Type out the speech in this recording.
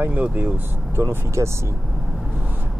Ai, meu Deus, que eu não fique assim.